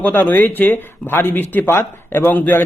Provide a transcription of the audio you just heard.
রয়েছে ভারী বৃষ্টিপাত এবং দু এক।